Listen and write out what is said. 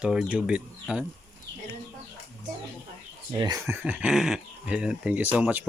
Jubit. Ah? Ayan. Ayan, thank you so much po.